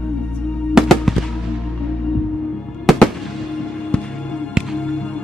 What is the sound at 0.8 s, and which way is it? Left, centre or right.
Music, centre.